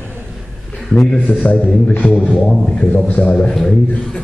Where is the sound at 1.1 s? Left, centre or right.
Left.